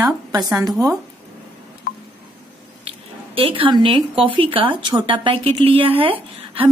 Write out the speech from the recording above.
पसंद हो। एक हमने कॉफी का छोटा पैकेट लिया है। हम।